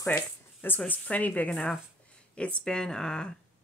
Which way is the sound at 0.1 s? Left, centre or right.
Left.